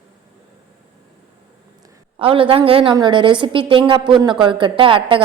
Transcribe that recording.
அவ்வளோதாங்க நம்மளோட ரெசிபி தேங்காய் பூர்ண கொழுக்கட்டை.